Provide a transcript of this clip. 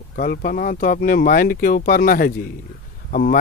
कल्पना तो अपने माइंड के ऊपर ना है जी। अब।